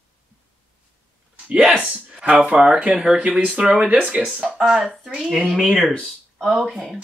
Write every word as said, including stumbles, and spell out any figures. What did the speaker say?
Yes! How far can Hercules throw a discus? Uh, three... In meters. Okay.